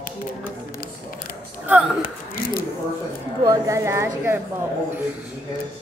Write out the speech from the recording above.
Gua gala, she got a ball.